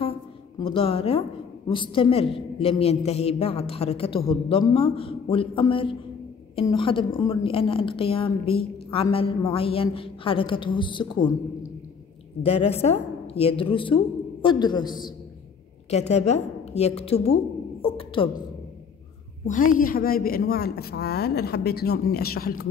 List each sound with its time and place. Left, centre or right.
0.6 s a woman's voice: centre
12.4 s a woman's voice: left
17.8 s a sound: centre
19.4 s a woman's voice: left